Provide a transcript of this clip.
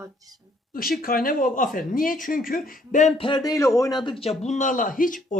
Işık kaynağı ve aferin. Niye? Çünkü ben perdeyle oynadıkça bunlarla hiç